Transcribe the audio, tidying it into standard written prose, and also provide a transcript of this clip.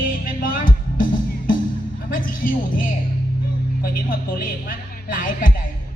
เป็นบอ เอามาสิคิวเท่ ก็เห็นว่าตัวเลขมัน หลายปานใด